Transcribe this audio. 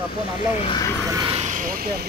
அப்போது நல்ல ஒரு இன்க்ரீஸ் வந்துச்சு. ஓகே.